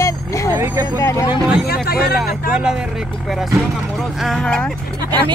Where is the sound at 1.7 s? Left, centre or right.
Left.